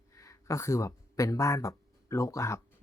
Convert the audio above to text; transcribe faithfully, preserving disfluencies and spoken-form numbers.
ก็คือแบบเป็นบ้านแบบรกอะครับ